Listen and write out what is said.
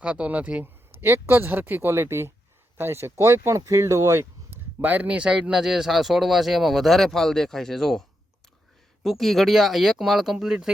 દેખાતો નથી. એક જ સરખી ક્વોલિટી થાય છે. કોઈ પણ ફિલ્ડ હોય, બહારની સાઈડના જે છોડવા છે એમાં વધારે ફાલ દેખાય છે. જુઓ, ટૂંકી ઘડિયા એક માળ કમ્પ્લીટ થઈ.